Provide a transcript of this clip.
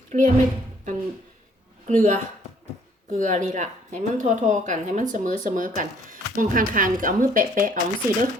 เกลี่ยเม็ดอัน เกลือ เกลือนี่ละให้มันทอๆกันให้มันเสมอเสมอกันมองข้างๆนี่ก็เอามือแปะๆเอาจังซี่เด้อ